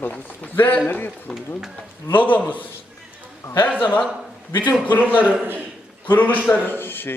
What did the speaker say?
Ve logomuz her zaman bütün kurumların, kuruluşların,